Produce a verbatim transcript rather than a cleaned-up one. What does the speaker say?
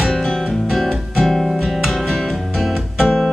(no speech)